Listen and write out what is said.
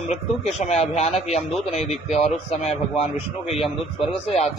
मृत्यु के समय भयानक यमदूत नहीं दिखते और उस समय भगवान विष्णु के यमदूत स्वर्ग से आते।